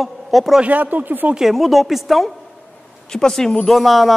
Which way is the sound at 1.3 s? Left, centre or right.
Centre.